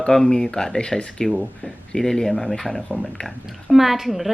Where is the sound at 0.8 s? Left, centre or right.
Left.